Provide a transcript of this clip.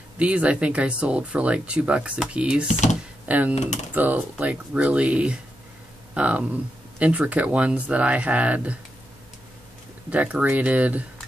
These I think I sold for like $2 a piece, and the like really intricate ones that I had decorated.